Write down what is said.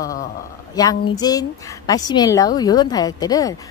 양진, 마시멜로우 이런 다육들은